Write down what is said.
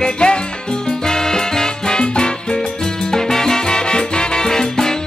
¿Qué?